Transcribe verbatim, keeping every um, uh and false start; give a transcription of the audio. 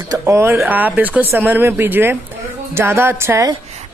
और आप इसको समर में पीजिए, ज़्यादा अच्छा है।